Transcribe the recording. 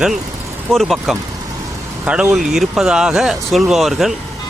ஒரு பக்கம், கடவுள் இருப்பதாக சொல்பவர்கள்.